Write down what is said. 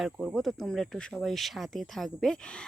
করব, তো তোমরা একটু সবাই সাথে থাকবে।